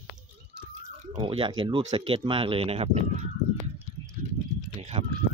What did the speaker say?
โอ้อยากเห็นรูปสเก็ตมากเลยนะครับเนี่ย นี่ครับ